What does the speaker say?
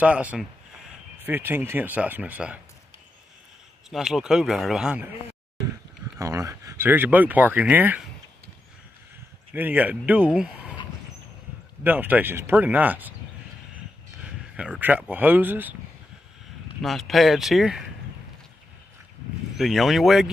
Sites and 15 tent sites on this side. It's a nice little cove down there behind it. I don't know. So here's your boat parking here. Then you got dual dump stations. Pretty nice. Got retractable hoses. Nice pads here. Then you're on your way again.